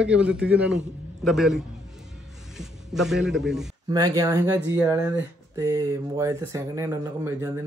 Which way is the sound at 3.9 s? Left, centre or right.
Centre.